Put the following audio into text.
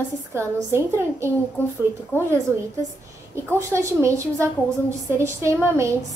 Franciscanos entram em conflito com os jesuítas e constantemente os acusam de ser extremamente